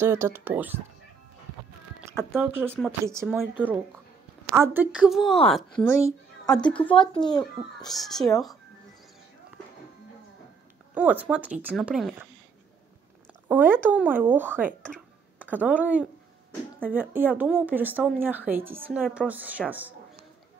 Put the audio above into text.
Этот пост. А также, смотрите, мой друг. Адекватный. Адекватнее всех. Вот, смотрите, например. У этого моего хейтера, который, я думал, перестал меня хейтить. Но я просто сейчас.